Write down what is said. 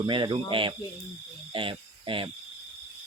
แม่ละดุงแอบ แอบ แอบ